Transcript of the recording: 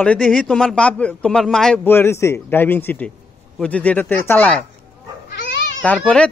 পরে দেখি তোমার বাপ তোমার মায়ে বয়ে রয়েছে ড্রাইভিং সিটে, ওই যে যেটাতে চালায়। তারপরে।